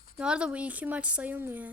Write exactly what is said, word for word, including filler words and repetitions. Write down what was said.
Bu arada bu iki maç sayılmıyor.